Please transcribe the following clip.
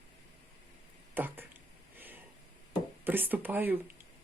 Так, приступаю.